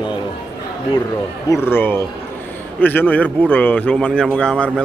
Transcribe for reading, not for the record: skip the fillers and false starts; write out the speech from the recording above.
Burro, burro. Invece noi il burro ce lo mangiamo con la marmellata.